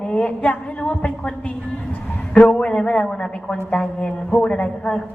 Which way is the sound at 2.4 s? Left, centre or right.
Centre.